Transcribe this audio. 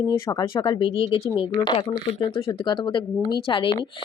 নিয়ে সকাল সকাল বেরিয়ে গেছি। মেয়েগুলো তো এখনো পর্যন্ত সত্যি কথা বলতে ঘুমই ছাড়েনি।